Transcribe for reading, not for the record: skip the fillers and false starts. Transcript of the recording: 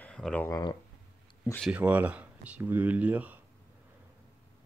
Alors, où c'est? Voilà. Ici, vous devez le lire.